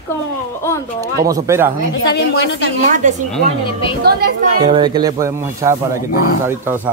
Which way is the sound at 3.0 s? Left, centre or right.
Right.